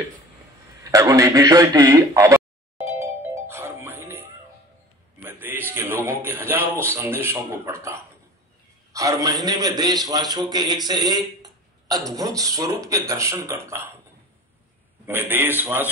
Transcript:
এখন এই বিষয়টি আবার हर महीने मैं देश के लोगों के हजारों संदेशों को पढ़ता हूँ। हर महीने में देशवासियों के एक से एक अद्भुत स्वरूप के दर्शन करता हूँ। मैं देशवासियों।